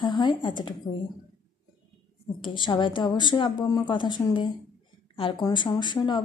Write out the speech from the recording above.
হয় এতটুকুই। ওকে, সবাই তো অবশ্যই আব্বু আম্মুর কথা শুনবে। আর কোনো সমস্যা হলে।